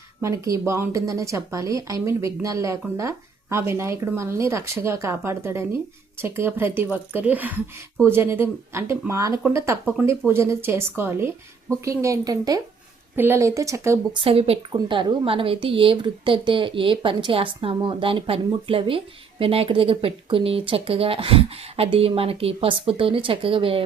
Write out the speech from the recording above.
మనకి బాగుంటుందనే చెప్పాలి. I mean విఘ్నాలు లేకుండా ఆ వినాయకుడు మనల్ని రక్షగా కాపాడుతాడని చక్కగా ప్రతి ఒక్కరూ పూజ అనేది అంటే మానకుండా తప్పకుండా పూజ అనేది చేసుకోవాలి. ముఖ్యంగా ఏంటంటే పిల్లలైతే చక్కగా బుక్స్ అవి పెట్టుకుంటారు. మనమైతే ఏ వృత్తి అయితే ఏ పని చేస్తున్నామో దాని పనిముట్లు అవి వినాయకుడి దగ్గర పెట్టుకుని చక్కగా అది మనకి పసుపుతోని చక్కగా.